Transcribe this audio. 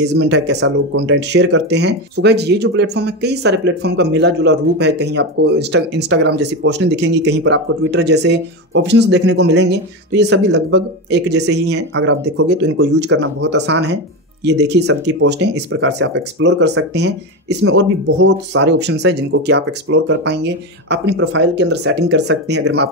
Engagement है, कैसा लोग कंटेंट शेयर करते हैं। सो गाइस ये जो प्लेटफॉर्म है कई सारे प्लेटफॉर्म का मिला जुला रूप है। कहीं आपको इंस्टाग्राम जैसी पोस्टें दिखेंगी, कहीं पर आपको ट्विटर जैसे ऑप्शंस देखने को मिलेंगे। तो ये सभी लगभग एक जैसे ही हैं। अगर आप देखोगे तो इनको यूज करना बहुत आसान है। ये देखिए सबकी पोस्टें इस प्रकार से आप एक्सप्लोर कर सकते हैं। इसमें और भी बहुत सारे ऑप्शंस हैं जिनको कि आप एक्सप्लोर कर पाएंगे। अपनी प्रोफाइल के अंदर सेटिंग कर सकते हैं। अगर मैं